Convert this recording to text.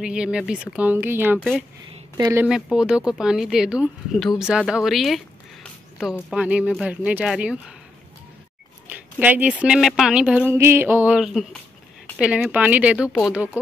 ये मैं अभी सुखाऊंगी यहाँ पे। पहले मैं पौधों को पानी दे दूँ, धूप ज़्यादा हो रही है तो पानी मैं भरने जा रही हूँ। गाइस इसमें मैं पानी भरूंगी और पहले मैं पानी दे दूँ पौधों को।